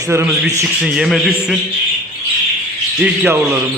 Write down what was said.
Kuşlarımız bir çıksın, yeme düşsün. İlk yavrularımız.